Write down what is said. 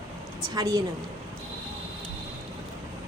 ছাড়িয়ে নেব।